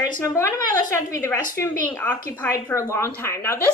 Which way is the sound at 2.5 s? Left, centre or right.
Left.